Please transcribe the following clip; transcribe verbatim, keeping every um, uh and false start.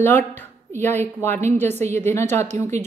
Alert या एक warning जैसे ये देना चाहती हूँ कि।